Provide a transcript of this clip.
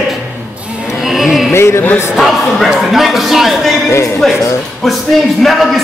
He made a mistake. House arrest. The nigga should have stayed in his place. But Steams never gets.